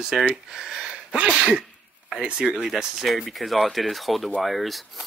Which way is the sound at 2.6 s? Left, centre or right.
Centre.